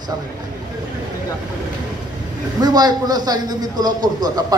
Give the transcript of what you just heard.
मी बायकोला सांगितलं, मी तुला करतो आता.